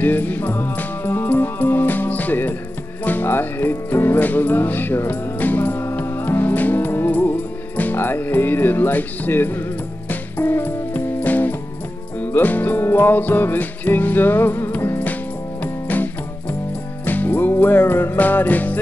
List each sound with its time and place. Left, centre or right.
0.0 s music: left
3.1 s speech: left
10.0 s music: left
15.6 s music: left